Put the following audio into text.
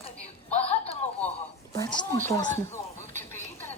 Багато нового. Бачите, класно. Разом вивчити літери.